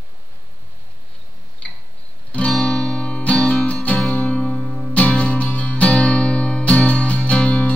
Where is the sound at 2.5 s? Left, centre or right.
Centre.